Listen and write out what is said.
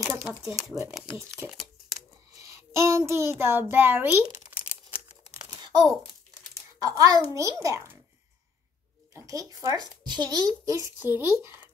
Because of this ribbon, it's cute. And the berry. Oh, I'll name them. Okay, first, Kitty is Kitty.